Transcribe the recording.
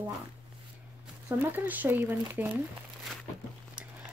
Want. So I'm not going to show you anything.